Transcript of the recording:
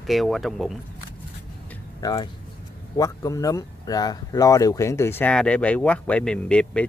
Keo ở trong bụng. Rồi quắt cúm núm, rồi lo điều khiển từ xa để bẫy quắt, bẫy mềm bịp, bẫy.